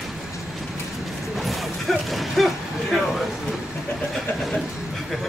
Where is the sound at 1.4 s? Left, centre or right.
Centre.